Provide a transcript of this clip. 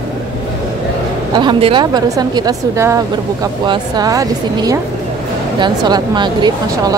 Alhamdulillah barusan kita sudah berbuka puasa di sini ya, dan sholat maghrib, Masya Allah.